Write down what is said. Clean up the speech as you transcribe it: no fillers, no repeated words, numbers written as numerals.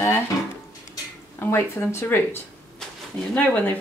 There, and wait for them to root. And you know when they've